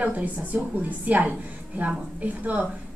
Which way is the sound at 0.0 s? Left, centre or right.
Right.